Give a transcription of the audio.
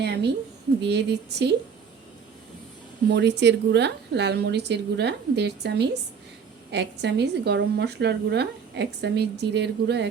আমি দিয়ে দিচ্ছি মরিচের গুঁড়া, লাল মরিচের গুঁড়া 1.5 চামচ, 1 চামচ গরম মশলার গুঁড়া, 1 চামচ জিরের গুঁড়া, 1